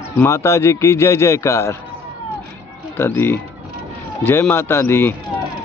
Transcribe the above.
माता जी की जय जयकार। माता दी, जय माता दी।